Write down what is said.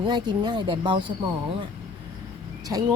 ง่ายกินง่ายแบบเบาสมองอ่ะ ใช้งบ